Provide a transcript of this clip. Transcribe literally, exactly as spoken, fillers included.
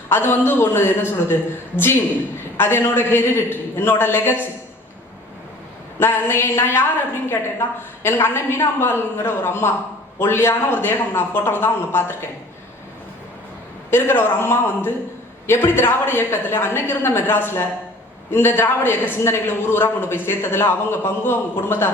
அது வந்து ஒன்று என்ன சொல்கிறது, ஜீன், அது என்னோட ஹெரிடிட்ரி, என்னோட லெகசி. நான் நான் யார் அப்படின்னு கேட்டேன்னா, எனக்கு அண்ணன் மீனாம்பாளுங்கிற ஒரு அம்மா, ஒல்லியான ஒரு தேகம், நான் ஃபோட்டோவில் தான் அவங்க பார்த்துருக்கேன், இருக்கிற ஒரு அம்மா வந்து எப்படி திராவிட இயக்கத்தில் அன்னைக்கு இருந்த மெட்ராஸில் இந்த திராவிட இயக்க சிந்தனைகளை ஊர் ஊராக கொண்டு போய் சேர்த்ததில் அவங்க பங்கு, அவங்க குடும்பத்தார்.